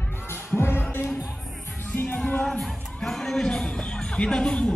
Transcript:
Poin Singa 2, KKDB 1. Kita tunggu.